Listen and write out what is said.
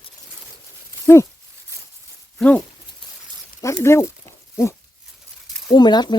นี่ พี่น้อง รัดอีกแล้ว โอ้ โอ้ ไม่รัด ไม่